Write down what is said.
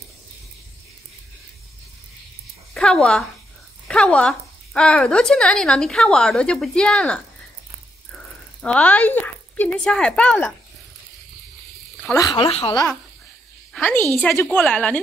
看我，看我，耳朵去哪里了？你看我耳朵就不见了。哎呀，变成小海豹了。好了好了好了，喊你一下就过来了。你。